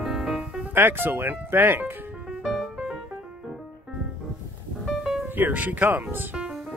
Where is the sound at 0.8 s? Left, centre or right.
Right.